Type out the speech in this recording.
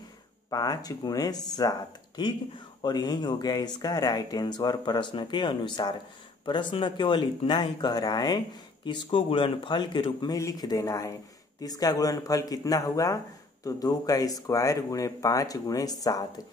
5 गुणे 7, ठीक। और यही हो गया इसका राइट आंसर प्रश्न के अनुसार। प्रश्न केवल इतना ही कह रहा है कि इसको गुणनफल के रूप में लिख देना है। तो इसका गुणनफल कितना हुआ, तो 2 का स्क्वायर गुणे 5 गुणे 7।